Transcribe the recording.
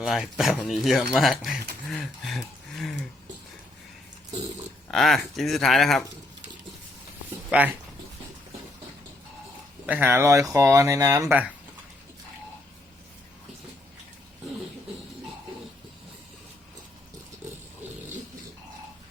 ลายเต่านี่เยอะมาก อ่ะชิ้นสุดท้ายนะครับ ไป ไปหารอยคอในน้ำไป